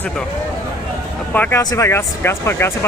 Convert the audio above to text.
তো পাকা আছে ভাই, গাছে।